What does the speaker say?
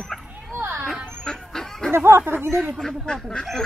പിന്നെ ഫോട്ടോ എടുക്കില്ലേ? പിന്നെ ഫോട്ടോ.